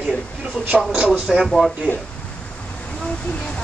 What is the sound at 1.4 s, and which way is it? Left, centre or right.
Speech, centre.